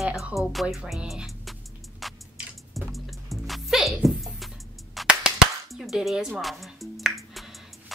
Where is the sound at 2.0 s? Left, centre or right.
Centre.